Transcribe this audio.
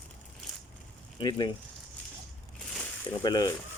นิดนึง ใส่ลงไปเลย